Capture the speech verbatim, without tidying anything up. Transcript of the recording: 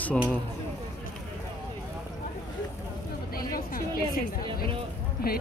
So.